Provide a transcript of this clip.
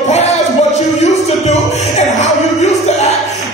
Past, what you used to do and how you used to act.